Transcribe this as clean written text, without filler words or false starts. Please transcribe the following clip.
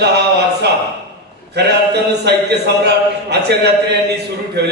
हा वारसा खऱ्या अर्थानं साहित्य सम्राट आचार्य अत्रे यांनी सुरू ठेवले.